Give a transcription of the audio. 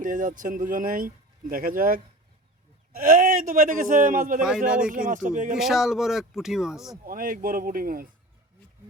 পেয়ে যাচ্ছেন দুজনেই, দেখা যাক। এই তো বাইরে গেছে মাছ, বাইরে গেছে। অবশেষে মাছটা ফাইনালি কিন্তু পেয়ে গেল। বিশাল বড় এক পুঁটি মাছ, অনেক বড় পুঁটি মাছ।